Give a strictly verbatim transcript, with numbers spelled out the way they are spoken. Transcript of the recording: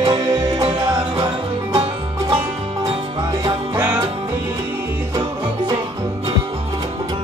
(no speech)